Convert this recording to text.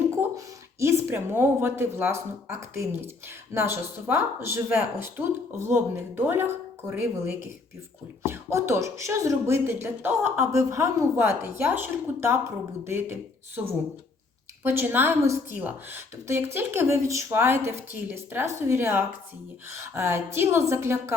І спрямовувати власну активність. Наша сова живе ось тут, в лобних долях кори великих півкуль. Отож, що зробити для того, аби вгамувати ящірку та пробудити сову? Починаємо з тіла. Тобто, як тільки ви відчуваєте в тілі стресові реакції, тіло заклякає,